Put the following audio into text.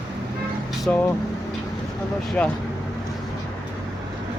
So, ano siya?